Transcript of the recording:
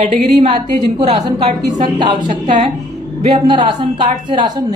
Category में आते हैं जिनको राशन कार्ड की सख्त आवश्यकता है, वे अपना राशन कार्ड से राशन।